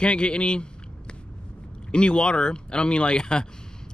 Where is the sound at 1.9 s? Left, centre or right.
Left.